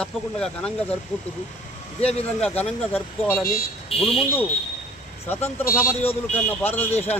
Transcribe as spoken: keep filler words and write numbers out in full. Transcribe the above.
తప్పకుండా ఘనంగా జరుపుకుంటున్నారు. ఇదే విధంగా ఘనంగా జరుపుకోవాలని, మునుముందు స్వతంత్ర సమరయోధుల కన్నా భారతదేశాన్ని.